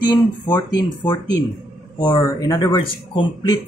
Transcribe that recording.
14 14 14, or in other words, complete.